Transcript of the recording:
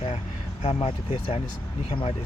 Gāmā ca desā nigamā ca